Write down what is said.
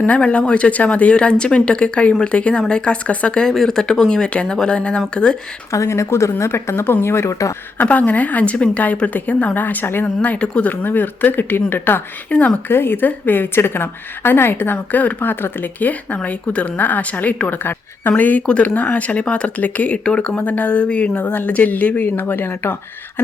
തന്നെ വെള്ളം ഒഴിച്ച് വെച്ചാൽ മതി. ഒരു 5 മിനിറ്റൊക്കെ കഴിയുമ്പോഴത്തേക്ക് നമ്മുടെ കസ്കസൊക്കെ വീർത്തിട്ട് പൊങ്ങി വരില്ല എന്ന പോലെ തന്നെ നമുക്കിത് അതിങ്ങനെ കുതിർന്ന് പെട്ടെന്ന് പൊങ്ങി വരും കേട്ടോ. അപ്പോൾ അങ്ങനെ 5 മിനിറ്റ് ആയപ്പോഴത്തേക്കും നമ്മുടെ ആശാളി നന്നായിട്ട് കുതിർന്ന് വീർത്ത് കിട്ടിയിട്ടുണ്ട് കേട്ടോ. ഇനി നമുക്ക് ഇത് വേവിച്ചെടുക്കണം. അതിനായിട്ട് നമുക്ക് ഒരു പാത്രത്തിലേക്ക് നമ്മൾ ഈ കുതിർന്ന ആശാളി ഇട്ട് കൊടുക്കാം. നമ്മൾ ഈ കുതിർന്ന ആശാളി പാത്രത്തിലേക്ക് ഇട്ട് കൊടുക്കുമ്പോൾ തന്നെ അത് വീഴുന്നത് നല്ല ജെല്ലി വീഴുന്ന പോലെയാണ് കേട്ടോ.